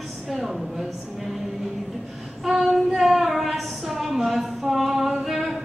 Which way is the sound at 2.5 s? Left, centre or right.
Centre.